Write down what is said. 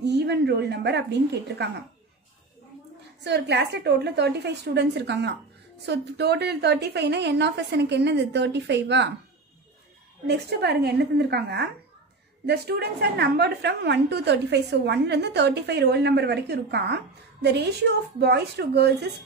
Even roll number அப்படின்னு கேட்டிருக்காங்க. So ஒரு கிளாஸில் டோட்டலாக 35 ஸ்டூடெண்ட்ஸ் இருக்காங்களாம். So total 35னா N of S எனக்கு என்னது? 35வா? நெக்ஸ்ட் பாருங்க, என்ன தந்திருக்காங்க? The students are numbered from 1 to 35. So 1லேருந்து 35 roll number வரைக்கும் இருக்கான். The ratio of boys to girls is